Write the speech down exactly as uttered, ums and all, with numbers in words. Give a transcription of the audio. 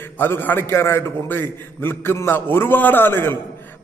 അത് കാണിക്കാനായിട്ട് കൊണ്ടുപോയി നിൽക്കുന്ന ഒരുപാട് ആളുകൾ.